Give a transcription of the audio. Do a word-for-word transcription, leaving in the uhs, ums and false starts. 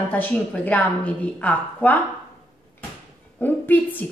Quarantacinque grammi di acqua, un pizzico.